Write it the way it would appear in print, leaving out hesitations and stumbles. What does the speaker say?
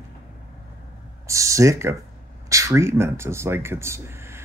Sick of treatment. It's like it's.